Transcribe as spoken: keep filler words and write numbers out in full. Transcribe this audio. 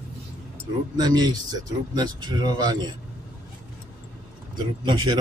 Trudne miejsce, trudne skrzyżowanie. Trudno się